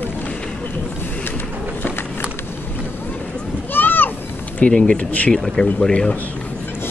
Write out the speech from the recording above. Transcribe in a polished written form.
He didn't get to cheat like everybody else.